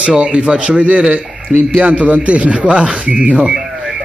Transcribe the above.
Adesso vi faccio vedere l'impianto d'antenna qua, il mio.